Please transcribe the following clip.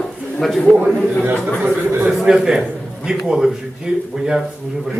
Значить, це святе. Ніколи в житті, бо я служив.